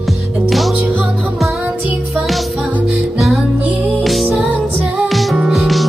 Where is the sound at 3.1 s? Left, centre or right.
Centre.